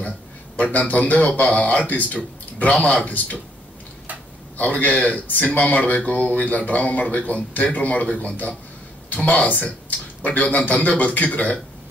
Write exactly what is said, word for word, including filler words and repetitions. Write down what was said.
But ನನ್ನ ತಂದೆ ಒಬ್ಬ artist, drama artist. ಅವ್ರಿಗೆ ಸಿನಿಮಾ ಮಾಡಬೇಕು ಇಲ್ಲ ಡ್ರಾಮಾ ಮಾಡಬೇಕು ಅಂತ, ಥಿಯೇಟ್ರ್ ಮಾಡಬೇಕು ಅಂತ ತುಂಬಾ ಆಸೆ. ಬಟ್ ಇವತ್ತು ನನ್ನ ತಂದೆ ಬದುಕಿದ್ರೆ.